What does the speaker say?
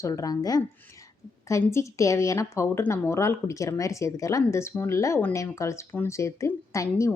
சொல்கிறாங்க. கஞ்சிக்கு தேவையான பவுடர் நம்ம ஒரு ஆள் குடிக்கிற மாதிரி சேர்த்துக்கலாம். இந்த ஸ்பூனில் 1.75 ஸ்பூன் சேர்த்து தண்ணி.